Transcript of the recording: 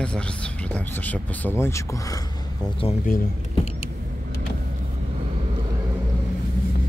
Зараз пройдемося ще по салончику по автомобілю.